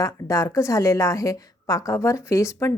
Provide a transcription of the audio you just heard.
Dark झालेला आहे. पाकावर face पण.